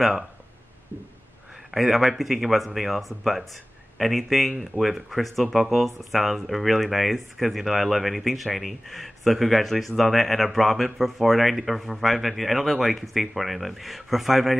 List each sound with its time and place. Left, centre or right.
1.7 s speech: centre